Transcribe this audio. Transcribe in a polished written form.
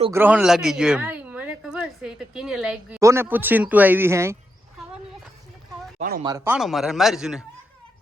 ગ્રહણ લાગી ગયું એમ. હા, ઈ મને ખબર છે, ઈ તો કીને લાગી ગયું. કોને પૂછીને તું આવી હે અહીં? પાણો મારે, પાણો મારે, મારી જુને.